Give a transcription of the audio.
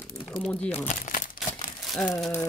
Comment dire?